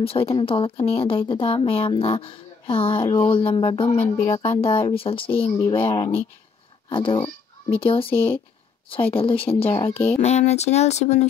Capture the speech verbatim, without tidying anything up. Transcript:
ꯁꯣꯏꯗꯅ ꯊꯣꯛꯂꯛꯀꯅꯤ꯫ ꯑꯗꯩꯗꯨꯗ ꯃꯌꯥꯝꯅ ꯔꯣꯜ ꯅꯝꯕꯔꯗꯣ ꯃꯦꯟꯕꯤꯔꯀꯥꯟꯗ ꯔꯤꯖꯜꯠꯁꯦ ꯌꯦꯡꯕꯤꯕ ꯌꯥꯔꯅꯤ꯫ ꯑꯗꯣ ꯚꯤꯗꯤꯑꯣꯁꯦ ꯁ꯭ꯋꯥꯏꯗ ꯂꯣꯏꯁꯤꯟꯖꯔꯛꯑꯒꯦ꯫ ꯃꯌꯥꯝꯅ ꯆꯦꯅꯦꯜꯁꯤꯕꯨ꯫